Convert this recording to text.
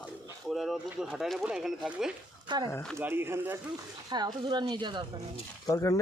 ওরা আর অত দূর হাঁটায় নেবো না, এখানে থাকবে। গাড়ি এখান দিয়ে আসবে। হ্যাঁ, অত দূর আর নিয়ে যাওয়া দরকার নেই। দরকার।